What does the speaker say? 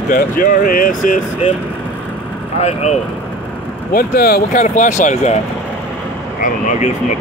That. Grassmio. What kind of flashlight is that? I don't know. I get it from my